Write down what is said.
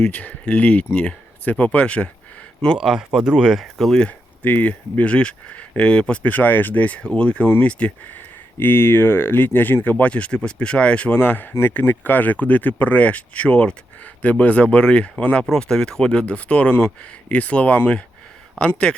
Літні. Це по-перше. Ну, а по-друге, коли ти біжиш, поспішаєш десь у великому місті, і літня жінка бачиш, ти поспішаєш, вона не каже, куди ти преш, чорт тебе забери. Вона просто відходить в сторону і словами «Антек.